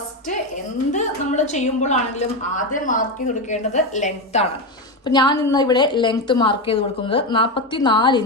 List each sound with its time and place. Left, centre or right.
0.9 s a woman's voice: left